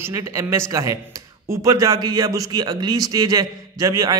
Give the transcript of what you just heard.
MS का है। ऊपर जाके ये अब उसकी अगली स्टेज है, जब ये।